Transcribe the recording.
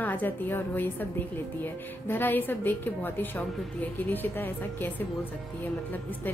आ जाती है और वो ये सब देख लेती है। धरा ये सब देख के बहुत ही शॉक्ड होती है कि रिशिता ऐसा कैसे बोल सकती है, मतलब इस तरह।